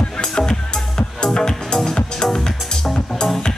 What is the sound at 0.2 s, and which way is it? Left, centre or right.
Music, left.